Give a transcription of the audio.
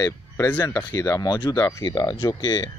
Present अकीदा, मौजूदा अकीदा, जो कि।